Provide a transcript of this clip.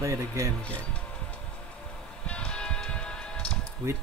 Play the game again. With.